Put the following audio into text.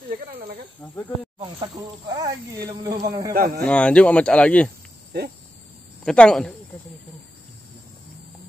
Iya kan anak kan? Bang saku lagi lubang. Nah, jom macam lagi. Eh? Ketang.